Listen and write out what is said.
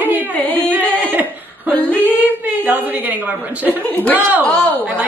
Me, baby, or leave me. That was the beginning of our friendship. Which, oh, I